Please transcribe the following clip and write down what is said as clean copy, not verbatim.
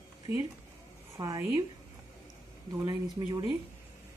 फिर 5, दो लाइन इसमें जोड़े।